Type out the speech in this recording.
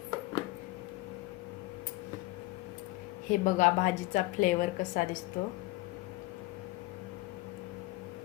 हे बघा भाजीचा फ्लेवर कसा दिसतो.